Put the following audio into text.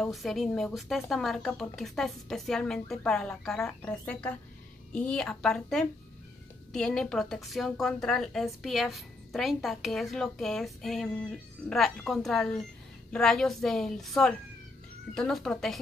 Eucerin. Me gusta esta marca porque esta es especialmente para la cara reseca y aparte tiene protección contra el SPF 30, que es lo que es contra los rayos del sol. Entonces nos protege.